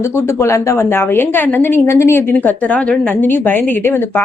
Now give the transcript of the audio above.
வந்து கூட்டு போலான்னு தான் வந்தேன். அவ எங்க நந்தினி நந்தினி அப்படின்னு கத்துறான். அதோட நந்தினியும் பயந்துகிட்டே வந்து.